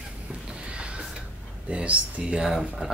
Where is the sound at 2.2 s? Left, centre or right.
Centre.